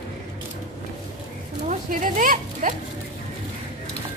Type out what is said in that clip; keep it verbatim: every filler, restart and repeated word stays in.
সেরে দে দেখ।